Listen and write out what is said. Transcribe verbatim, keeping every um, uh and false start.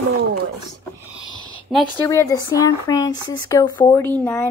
Boys. Next year we have the San Francisco forty-niners.